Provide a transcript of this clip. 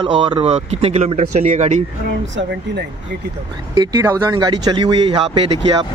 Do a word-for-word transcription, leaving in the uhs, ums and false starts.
और कितने किलोमीटर चली है गाड़ी? Around seventy nine eighty thousand. Eighty thousand गाड़ी चली हुई है यहाँ पे देखिए आप।